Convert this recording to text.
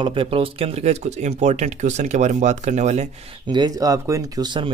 Paper उसके अंदर guys कुछ इंपॉर्टेंट क्वेश्चन के बारे में बात करने वाले हैं। गाइस आपको इन क्वेश्चन में।